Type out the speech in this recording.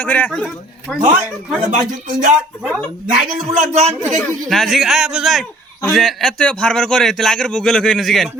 করে। না জি আ বুঝাই যে এত ফারবার করে তাহলে আগের বুক গেল কেন জিগান।